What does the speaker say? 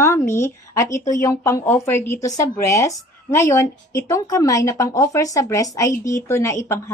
Mommy, at ito yung pang-offer dito sa breast. Ngayon, itong kamay na pang-offer sa breast ay dito na.